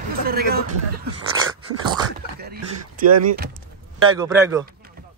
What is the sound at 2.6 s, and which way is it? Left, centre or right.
Speech, right.